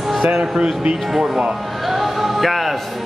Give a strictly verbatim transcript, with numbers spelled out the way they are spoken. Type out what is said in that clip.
Santa Cruz Beach Boardwalk. Guys,